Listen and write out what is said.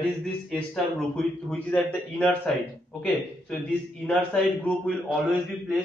Is this ester group which is at the inner side. Okay, so this inner side group will always be placed.